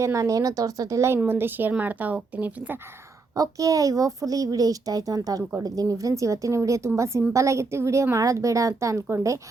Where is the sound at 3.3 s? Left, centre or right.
Right.